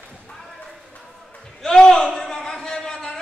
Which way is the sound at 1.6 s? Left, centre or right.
Centre.